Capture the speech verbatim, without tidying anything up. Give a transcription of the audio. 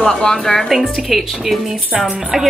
A lot blonder. Thanks to Kate, she gave me some. I gave